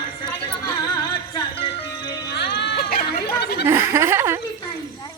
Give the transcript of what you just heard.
चालती.